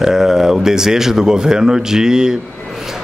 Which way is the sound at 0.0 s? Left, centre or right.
Centre.